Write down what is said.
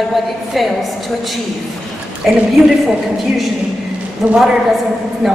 What it fails to achieve. In a beautiful confusion, the water doesn't know.